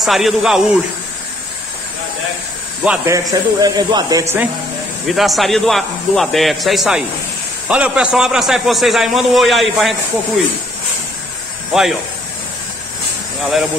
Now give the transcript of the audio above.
Vidraçaria do Gaúcho. Do Adex, é do Adex, né? Vidraçaria do Adex, é isso aí. Valeu, pessoal, um abraço aí pra vocês aí. Manda um oi aí pra gente concluir. Olha aí, ó. Galera.